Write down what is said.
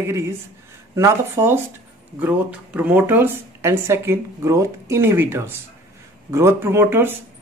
Categories. Now the first, growth promoters, and second, growth inhibitors. Growth promoters.